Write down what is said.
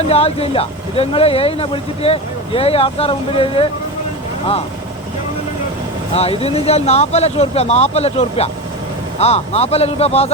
ആവശ്യമില്ല. ഇത് നിങ്ങൾ ഏഴിനെ വിളിച്ചിട്ട് ഏഴ് ആൾക്കാരുടെ മുമ്പിൽ ഇത് ഇതെന്ന് വെച്ചാൽ 40 ലക്ഷം റുപ്യ, 40 ലക്ഷം റുപ്യ, 40 ലക്ഷം റുപ്യ പാസ്.